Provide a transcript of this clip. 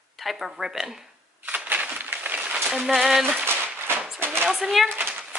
type of ribbon. And then, is there anything else in here?